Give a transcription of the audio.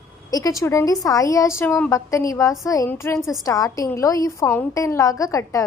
ఇక్కడ చూడండి, సాయి ఆశ్రమం భక్త నివాస్ ఎంట్రన్స్ స్టార్టింగ్లో ఈ ఫౌంటైన్ లాగా కట్టారు.